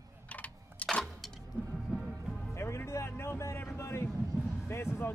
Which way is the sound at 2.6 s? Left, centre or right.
Left.